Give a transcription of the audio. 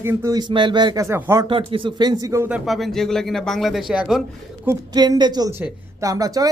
কিন্তু ইসমাইল ভাইয়ের কাছে হট হট কিছু ফেন্সি কবুতর পাবেন, যেগুলো কিনা বাংলাদেশে এখন খুব ট্রেন্ডে চলছে। তা আমরা চলে।